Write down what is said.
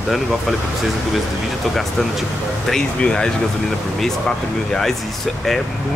Igual eu falei pra vocês no começo do vídeo, eu tô gastando tipo 3 mil reais de gasolina por mês, 4 mil reais, e isso é